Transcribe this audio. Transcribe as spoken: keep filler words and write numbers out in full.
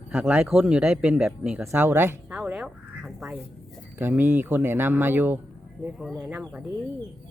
หากหลายคนอยู่ได้เป็นแบบนี้ก็เศร้าได้ เศร้าแล้วหันไป ก็มีคนแนะนำมาอยู่ มีผู้แนะนำก็ดี.